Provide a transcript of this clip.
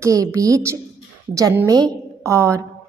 के बीच जन्मे और।